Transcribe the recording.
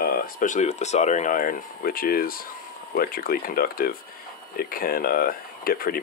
Especially with the soldering iron, which is electrically conductive, it can get pretty